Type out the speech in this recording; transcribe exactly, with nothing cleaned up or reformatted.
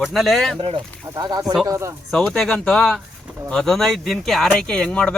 ಒಟ್ನಲ್ಲಿ ಸೌತೆಗಂತೂ ಹದಿನೈದು ದಿನಕ್ಕೆ ಆರೈಕೆ ಹೆಂಗ್ ಮಾಡ್ಬೇಕು.